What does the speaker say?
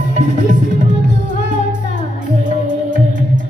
जिस्म तो होता है।